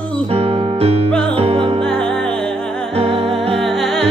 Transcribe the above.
Run from life.